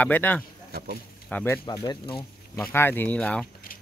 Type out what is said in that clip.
เบ็ดนะ ครับผม ปลาเบ็ดปลาเบ็ดนู้มาค่ายที่นี่แล้ว